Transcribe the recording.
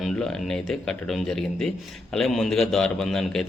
అన్నీ అయితే కట్టడం జరిగింది. అలాగే ముందుగా ద్వారబంధానికి అయితే